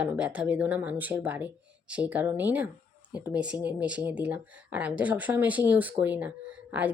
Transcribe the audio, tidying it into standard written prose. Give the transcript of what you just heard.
ব্যথা বেদনা মানুষের বাড়ে, সেই কারণেই না একটু মেশিনে দিলাম। আর আমি তো সবসময় মেশিন ইউজ করি না। আজ।